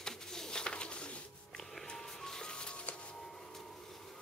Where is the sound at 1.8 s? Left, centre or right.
Centre.